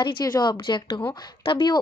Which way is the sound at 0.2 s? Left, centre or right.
Left.